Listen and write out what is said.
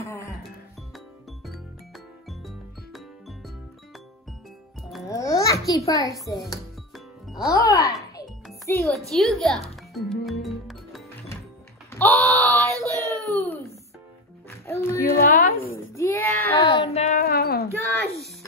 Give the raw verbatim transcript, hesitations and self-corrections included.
Lucky person. All right. See what you got. Mm-hmm. Oh, I lose. I lose. You lost? Yeah. Oh, no. Gosh.